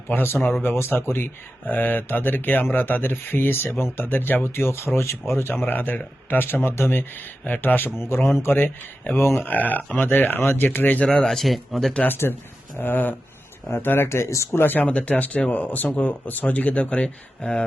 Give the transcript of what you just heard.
পড়াশোনারও ব্যবস্থা করি। তাদেরকে আমরা তাদের ফিস এবং তাদের যাবতীয় খরচ আমরা আমাদের ট্রাস্টের মাধ্যমে ট্রাস্ট গ্রহণ করে। এবং আমার যে ট্রেজারার আছে আমাদের ট্রাস্টের, তার একটা স্কুল আছে আমাদের ট্রাস্টে, অসংখ্য সহযোগিতা করে।